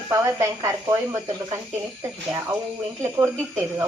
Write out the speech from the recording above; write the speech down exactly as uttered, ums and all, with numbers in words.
Power bank R ಕೋಯಂಬತ್ತೂರ್ದು ಕಂತಿನ ಇತ್ತಂತೆ, ಅವು ಎಂಕ್ಲೆ ಕೊರ್ದಿತ್ತೇರು.